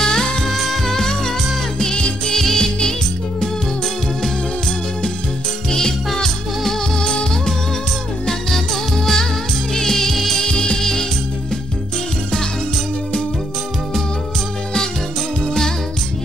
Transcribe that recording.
Kiniku kipakmu langamuahi, kipakmu langamuahi.